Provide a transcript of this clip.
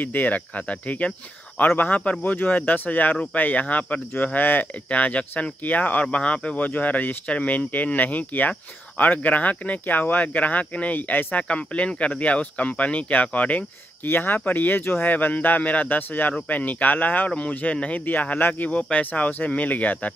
दे रखा था, ठीक है। और वहाँ पर वो जो है 10,000 रुपये यहाँ पर जो है ट्रांजैक्शन किया और वहाँ पे वो जो है रजिस्टर मेंटेन नहीं किया। और ग्राहक ने क्या हुआ, ग्राहक ने ऐसा कंप्लेन कर दिया उस कंपनी के अकॉर्डिंग कि यहाँ पर ये जो है बंदा मेरा 10,000 रुपये निकाला है और मुझे नहीं दिया, हालांकि वो पैसा उसे मिल गया था।